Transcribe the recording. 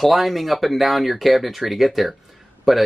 Climbing up and down your cabinetry to get there. But a